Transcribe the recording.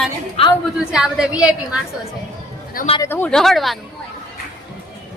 આવું બધું છે. આ બધા વીઆઈપી માણસો છે અને અમારે તો હું રહડવાનું.